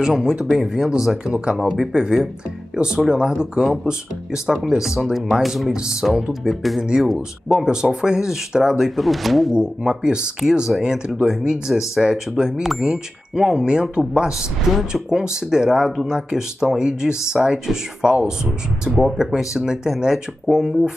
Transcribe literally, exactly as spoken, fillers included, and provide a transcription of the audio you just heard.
Sejam muito bem-vindos aqui no canal B P V. Eu sou Leonardo Campos e está começando aí mais uma edição do B P V News. Bom, pessoal, foi registrado aí pelo Google uma pesquisa entre dois mil e dezessete e dois mil e vinte, um aumento bastante considerado na questão aí de sites falsos. Esse golpe é conhecido na internet como